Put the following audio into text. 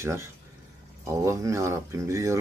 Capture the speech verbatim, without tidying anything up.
Allah'ım ya Rabbim, biri yarım.